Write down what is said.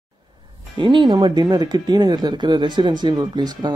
இனி நம்ம டின்னருக்கு டி நகரில் இருக்கிற ரெசிடென்சின்ற ஒரு பிளேஸ்க்கு தாங்க.